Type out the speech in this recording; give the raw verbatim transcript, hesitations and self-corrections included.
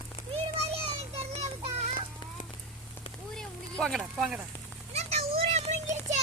வீடு மாதிரியே எனக்கு தெரியல அப்பத்தா. ஊரே முழுகி. போங்கடா போங்கடா. என்னத்தா ஊரே முழுங்கிருச்சே.